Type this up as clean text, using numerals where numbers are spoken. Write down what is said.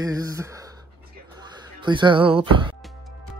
Please help.